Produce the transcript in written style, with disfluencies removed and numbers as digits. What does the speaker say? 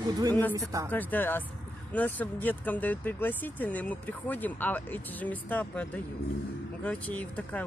У нас так каждый раз. Нашим деткам дают пригласительные, мы приходим, а эти же места продают. Ну, короче, и такая.